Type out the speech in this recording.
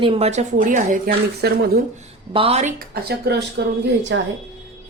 लिंबाच्या फोडी आहेत, या मिक्सरमधून बारीक अशा क्रश करून घ्यायच्या आहेत.